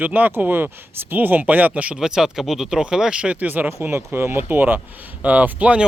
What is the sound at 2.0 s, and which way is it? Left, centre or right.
Speech, centre.